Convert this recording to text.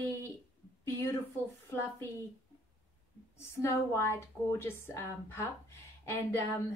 Beautiful, fluffy, snow white, gorgeous pup, and